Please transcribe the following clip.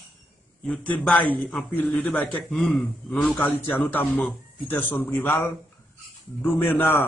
Yo te bay anpil, yo te bay kèk moun nan lokalite a, notamman Peterson Préval, Domernard.